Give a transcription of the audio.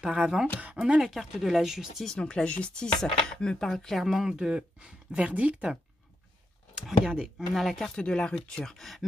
Auparavant, on a la carte de la justice. Donc la justice me parle clairement de verdict. Regardez, on a la carte de la rupture.